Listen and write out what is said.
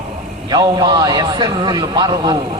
ইয়াউমা ইয়াফিরুল মারউ।